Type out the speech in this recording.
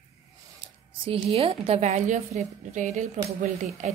See here the value of radial probability.